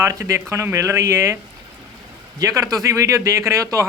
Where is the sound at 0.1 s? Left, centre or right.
Right.